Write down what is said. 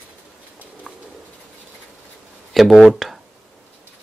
About.